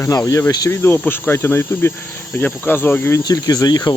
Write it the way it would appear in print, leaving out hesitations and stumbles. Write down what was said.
Гнав. Є вище відео, пошукайте на Ютубі, як я показував, як він тільки заїхав.